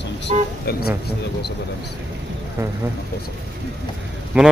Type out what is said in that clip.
58 bo'lsa beramiz. Мына.